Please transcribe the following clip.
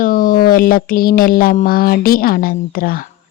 So ಎಲ್ಲ clean ಎಲ್ಲ ಮಾಡಿ ಆನಂತರ.